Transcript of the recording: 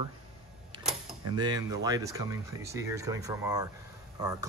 And then the light is coming, that you see here is coming from our